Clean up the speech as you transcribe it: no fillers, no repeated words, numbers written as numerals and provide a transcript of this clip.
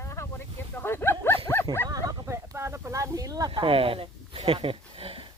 เฮาบ่ได้เก็บดอก มาเฮาก็ไปป้าน้ำปลาหินละตายเลย.